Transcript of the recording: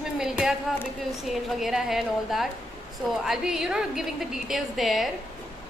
में मिल गया था because cell वगैरह है and all that. So I'll be giving the details there.